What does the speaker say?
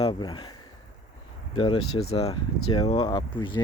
Dobra, biorę się za dzieło, a później.